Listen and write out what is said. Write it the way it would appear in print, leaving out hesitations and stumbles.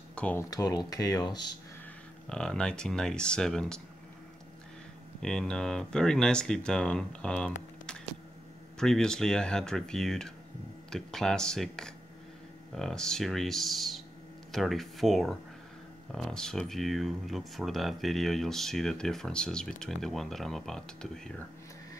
Called Total Chaos, 1997, and very nicely done. Previously I had reviewed the classic Series 34, so if you look for that video, you'll see the differences between the one that I'm about to do here.